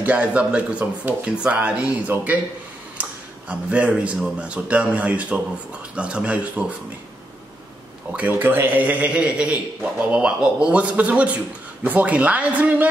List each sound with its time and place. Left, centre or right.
0.0 s a man's voice: centre
3.0 s a sound: centre
4.0 s a man's voice: centre
8.1 s a man's voice: right